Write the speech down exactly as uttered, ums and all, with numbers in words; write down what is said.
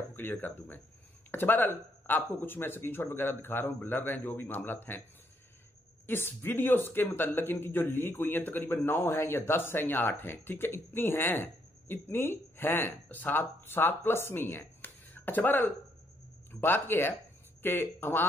आपको क्लियर कर दूं मैं। अच्छा, बहरहाल आपको कुछ मैं स्क्रीनशॉट वगैरह दिखा रहा हूँ, ब्लर रहे हैं जो भी मामला हैं। इस वीडियोस के मुतल्लिक इनकी जो लीक हुई है तकरीबन नौ है या दस है या आठ है, ठीक है, इतनी हैं, इतनी हैं, सात सात प्लस में ही है। अच्छा, बहरहाल बात यह है कि।